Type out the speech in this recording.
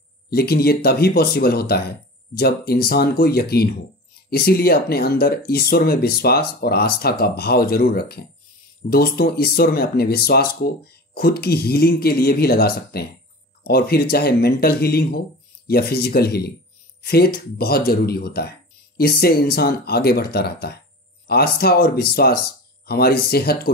लेकिन ये तभी पॉसिबल होता है जब इंसान को यकीन हो। इसीलिए अपने अंदर ईश्वर में विश्वास और आस्था का भाव जरूर रखें। दोस्तों, ईश्वर में अपने विश्वास को खुद की हीलिंग के लिए भी लगा सकते हैं, और फिर चाहे मेंटल हीलिंग हो या physical healing, faith बहुत जरूरी होता है। इससे इंसान आगे बढ़ता रहता है। आस्था और विश्वास हमारी सेहत को।